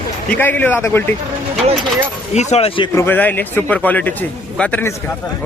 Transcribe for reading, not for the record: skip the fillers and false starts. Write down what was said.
ही काय गेली हो आता गोल्टी? ही 1601 रुपये जायले, सुपर क्वालिटीची. कातरणीच का?